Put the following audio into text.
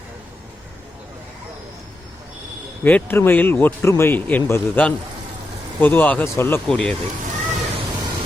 வேற்றுமையில் ஒற்றுமை என்பதுதான் பொதுவாக சொல்லக்கூடியது.